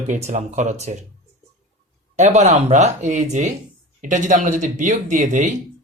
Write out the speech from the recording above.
পেয়েছিলাম খরচের। এবার আমরা এই যে এটা যদি আমরা বিয়োগ দিয়ে দেই।